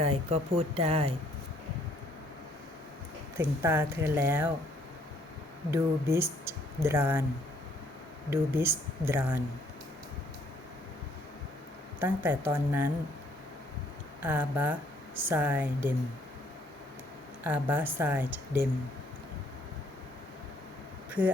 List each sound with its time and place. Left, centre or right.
0.0 s speech: centre
3.3 s speech: centre
5.7 s speech: centre
8.3 s speech: centre
11.9 s a woman's voice: centre
14.2 s a woman's voice: centre
17.4 s a woman's voice: centre